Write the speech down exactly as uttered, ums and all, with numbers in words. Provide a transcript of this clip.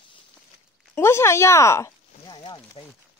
我想要。你想要你背。